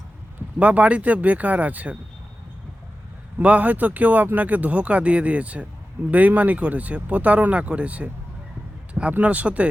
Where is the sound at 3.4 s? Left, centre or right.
Right.